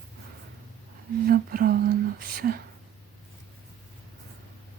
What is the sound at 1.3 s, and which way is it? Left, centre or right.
Speech, right.